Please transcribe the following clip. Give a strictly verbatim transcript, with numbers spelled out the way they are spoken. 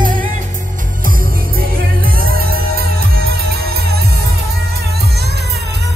Her love.